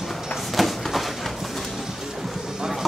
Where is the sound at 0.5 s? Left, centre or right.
Centre.